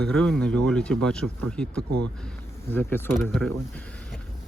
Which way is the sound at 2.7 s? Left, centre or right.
Centre.